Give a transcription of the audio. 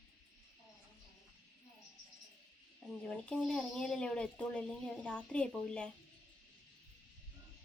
5 മണിക്കെങ്കിലും ഇറങ്ങിയാലല്ലേ ഇവിടെ എത്തുള്ളൂ, ഇല്ലെങ്കിൽ രാത്രിയായി പോവില്ലേ.